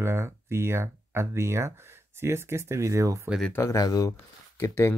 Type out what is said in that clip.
Día a día. Si es que este video fue de tu agrado, que tenga.